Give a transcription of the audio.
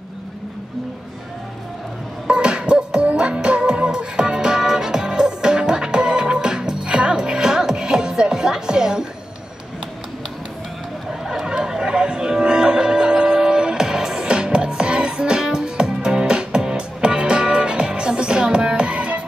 Honk, honk, hit the klaxon. What time is it now? Time for summer.